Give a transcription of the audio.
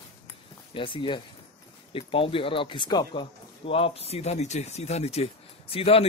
ऐसी है, एक पाँव भी अगर आप खिसका आपका तो आप सीधा नीचे, सीधा नीचे, सीधा नीचे।